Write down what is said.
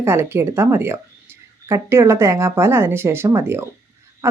കലക്കിയെടുത്താൽ മതിയാവും. കട്ടിയുള്ള തേങ്ങാപ്പാൽ അതിന് ശേഷം മതിയാവും.